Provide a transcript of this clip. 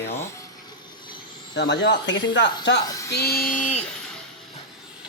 자, 마지막 되겠습니다. 자, 끼.